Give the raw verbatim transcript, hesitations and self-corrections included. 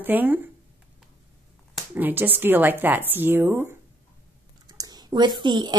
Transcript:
Thing. I just feel like that's you. With the